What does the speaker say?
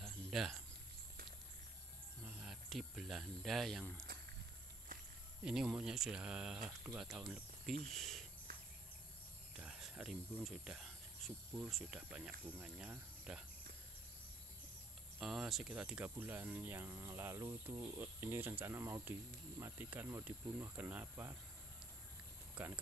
Belanda. Melati Belanda yang ini umurnya sudah 2 tahun lebih, sudah rimbun, sudah subur, sudah banyak bunganya. Sudah sekitar 3 bulan yang lalu itu ini rencana mau dimatikan, mau dibunuh. Kenapa? Bukan.